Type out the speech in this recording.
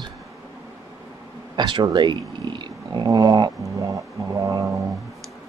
Astrolabe.